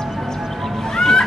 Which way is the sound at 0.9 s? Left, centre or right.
Left.